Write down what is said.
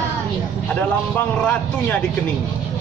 Ada lambang ratunya di kening.